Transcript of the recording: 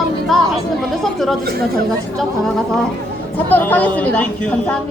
하시는 분들 손 들어주시면 저희가 직접 다가가서 찾도록 하겠습니다. Thank you. 감사합니다.